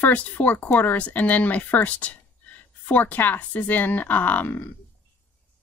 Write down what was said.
First 4 quarters, and then my first 4 casts is in.